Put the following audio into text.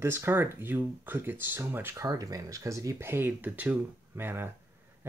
This card, you could get so much card advantage, because if you paid the 2 mana